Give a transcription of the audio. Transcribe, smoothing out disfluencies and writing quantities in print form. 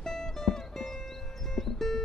(no speech)